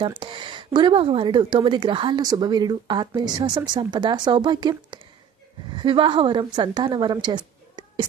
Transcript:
గురు భగవానుడు 9 గ్రహాల్లో శుభవీరుడు. ఆత్మవిశ్వాసం, సంపద, సౌభాగ్యం, వివాహవరం, సంతానవరం.